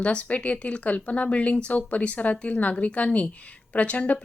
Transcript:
रामदासपेठ येथील कल्पना बिल्डिंग चौक परिसरातील नागरिकांनी प्रचंड.